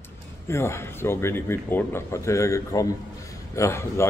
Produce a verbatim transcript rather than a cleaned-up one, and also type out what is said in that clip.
Ja, so bin ich mit Boot nach Pattaya gekommen. Ja,